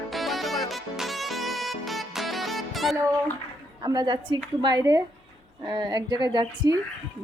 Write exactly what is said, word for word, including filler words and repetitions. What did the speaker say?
Hello, আমরা যাচ্ছি একটু বাইরে, এক জায়গায় যাচ্ছি।